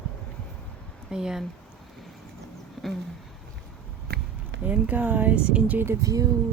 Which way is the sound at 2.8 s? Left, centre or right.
Centre.